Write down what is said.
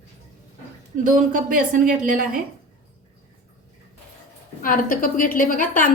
2 cup बेसन घेतलेलं आहे. अर्ध कप घेतले बघा तांदूळ.